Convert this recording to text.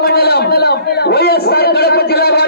మండలం, వైఎస్ఆర్ కడప జిల్లా.